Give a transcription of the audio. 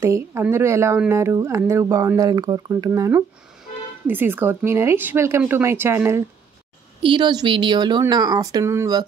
అందరూ ఎలా ఉన్నారు? అందరూ బాగుండాలని కోరుకుంటున్నాను. This is Gautami Naresh. Welcome to my channel. ఈరోజు వీడియోలో నా ఆఫ్టర్నూన్ వర్క్.